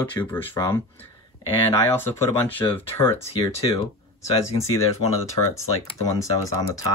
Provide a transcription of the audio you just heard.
Snowtroopers from. And I also put a bunch of turrets here too. So as you can see, there's one of the turrets, like the ones that was on the top.